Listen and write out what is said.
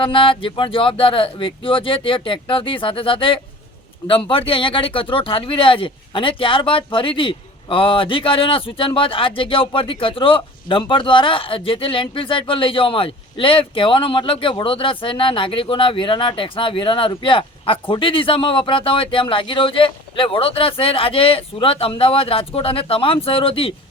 ના જે પણ જવાબદાર વ્યક્તિઓ છે તે ટ્રેક્ટરથી સાથે સાથે ડમ્પરથી અહીંયા ગાડી કચરો ઠાલવી રહ્યા છે અને ત્યારબાદ ફરીથી અધિકારીઓના સૂચન બાદ આ જ જગ્યા ઉપરથી કચરો ડમ્પર દ્વારા જે તે લેન્ડફિલ સાઇટ પર લઈ જવામાં આવે છે. એટલે કહેવાનો મતલબ કે વડોદરા શહેરના નાગરિકોના વેરાના, ટેક્સના વેરાના રૂપિયા આ ખોટી દિશામાં વપરાતા હોય તેમ લાગી રહ્યું છે. એટલે વડોદરા શહેર આજે સુરત, અમદાવાદ, રાજકોટ અને તમામ શહેરોથી